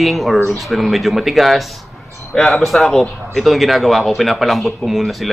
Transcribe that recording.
Or gusto ng medyo matigas. Kaya basta ako, ito ang ginagawa ko, pinapalambot ko muna sila.